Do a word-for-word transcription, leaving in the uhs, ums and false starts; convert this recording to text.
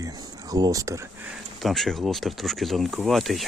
Глостер. Там ще глостер трошки зеленкуватий.